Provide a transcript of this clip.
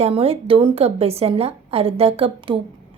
त्यामुळे 2 कप बेसनला अर्धा कप तूप.